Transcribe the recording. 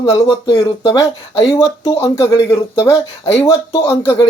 40 ಇರುತ್ತವೆ, 50 ಅಂಕಗಳಿಗಿರುತ್ತವೆ. 50 ಅಂಕಗಳಿಗೆ.